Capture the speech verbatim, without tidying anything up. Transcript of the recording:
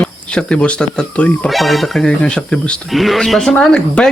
Siya ti boss tatatoy. Papakita kanya yung siya ti boss toy. Basta mga nagbayag.